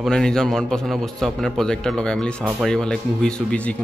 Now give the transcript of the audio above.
আপোনাৰ নিজৰ মন পচন্দৰ বস্তু আপোনাৰ প্ৰজেক্টত লগাই মেলি চাব পাৰিব, লাইক মুভি চুভি যিকোনো।